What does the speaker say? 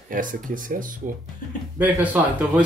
Essa aqui ia ser a sua. Bem, pessoal, então vou